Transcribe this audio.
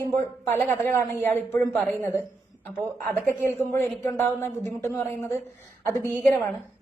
പല കഥകളാണ് ഇയാൾ ഇപ്പോഴും പറയുന്നത്. അപ്പോൾ അതൊക്കെ കേൾക്കുമ്പോൾ എനിക്കുണ്ടാവുന്ന ബുദ്ധിമുട്ടെന്ന് പറയുന്നത് അത് ഭീകരമാണ്.